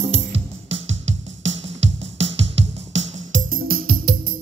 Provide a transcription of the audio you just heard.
(no speech)